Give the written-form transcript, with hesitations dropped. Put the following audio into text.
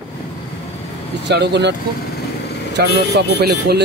इस चारों को नट को, चारों नट को आपको पहले खोल।